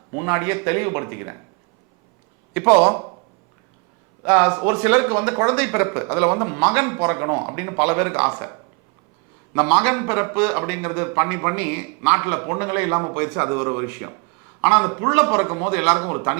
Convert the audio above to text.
முன்னாடியே தெளிவுபடுத்திக்கிறேன். இப்போ ஒரு சிலருக்கு வந்து குழந்தை பிறப்பு, அதுல வந்து மகன் பிறக்கணும் அப்படின்னு பல பேருக்கு ஆசை. இந்த மகன் பிறப்பு அப்படிங்கிறது பண்ணி பண்ணி நாட்டில் பொண்ணுங்களே இல்லாமல் போயிடுச்சு, அது ஒரு விஷயம். ஆனால் அந்த புள்ள பிறக்கும் போது எல்லாருக்கும் ஒரு தனி